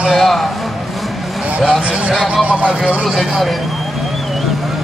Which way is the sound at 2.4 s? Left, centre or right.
Right.